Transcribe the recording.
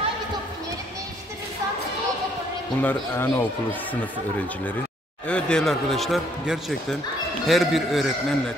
Hangi topun yerini değiştirirsem o topun rengi Bunlar anaokulu sınıf öğrencileri. Evet değerli arkadaşlar, gerçekten her bir öğretmenle